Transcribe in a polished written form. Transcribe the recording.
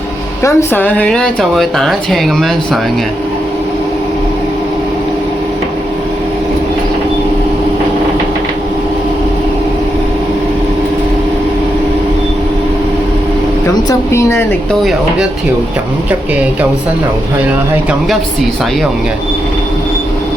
咁上去呢，就會打斜咁樣上嘅。咁側邊呢，亦都有一條緊急嘅救生樓梯啦，係緊急時使用嘅。